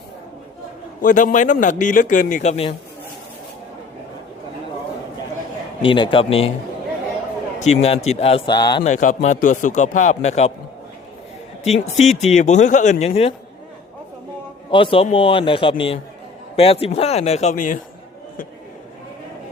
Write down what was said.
โอ้ยทำไมน้ำหนักดีเหลือเกินนี่ครับเนี่ย นี่นะครับนี่ ทีมงานจิตอาสานะครับ มาตรวจสุขภาพนะครับ จริงซีจีบ่ฮื้อเขาเอิ้นหยังฮื้ออสมนะครับนี่85นะครับนี่